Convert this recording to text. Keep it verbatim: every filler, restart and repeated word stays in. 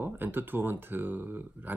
엔터테인먼트라는.